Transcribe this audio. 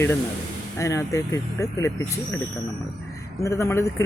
ഇടുന്നത്. അതിനകത്തേക്ക് ഇട്ട് കിളിപ്പിച്ച് എടുക്കും നമ്മൾ. എന്നിട്ട് നമ്മളിത്.